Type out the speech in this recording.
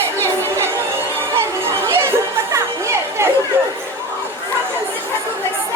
Nie, nie, ten, nie, nie, ten.